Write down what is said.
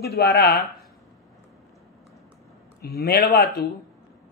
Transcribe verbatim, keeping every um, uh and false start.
દ્વારા મેળવાતું.